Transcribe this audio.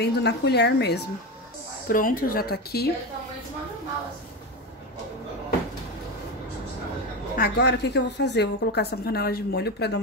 Na colher mesmo. Pronto, já tá aqui. Agora, o que que eu vou fazer? Eu vou colocar essa panela de molho pra dar